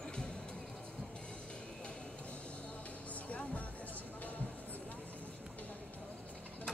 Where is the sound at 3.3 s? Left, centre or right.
Left.